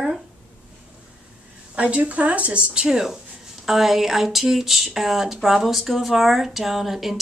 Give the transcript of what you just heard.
I do classes too. I teach at Bravo School of Art down in